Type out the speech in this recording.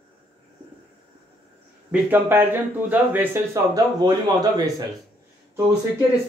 With comparison to the vessels of the volume of the vessels. तो उसके।